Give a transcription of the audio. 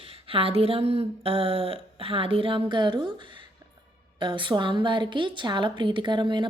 హాథీరామ్ గారు స్వామివారికి చాలా ప్రీతికరమైన.